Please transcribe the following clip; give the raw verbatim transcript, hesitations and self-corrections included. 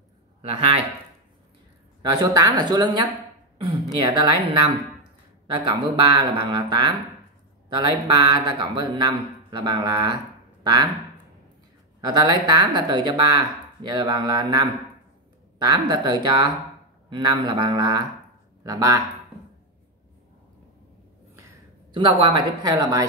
là hai. Rồi số tám là số lớn nhất. Như vậy ta lấy năm ta cộng với ba là bằng là tám. Ta lấy ba ta cộng với năm là bằng là tám. Rồi ta lấy tám ta trừ cho ba, vậy là bằng là năm. tám ta trừ cho năm là bằng là là ba. Chúng ta qua bài tiếp theo là bài.